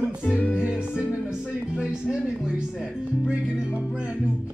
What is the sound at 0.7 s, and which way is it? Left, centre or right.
Music, centre.